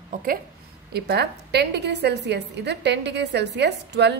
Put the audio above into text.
Okay, இப்போ 10 degree Celsius, இது 10 degree Celsius 12.